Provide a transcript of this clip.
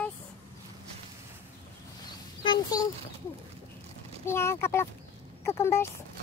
Unseen. We have a couple of cucumbers.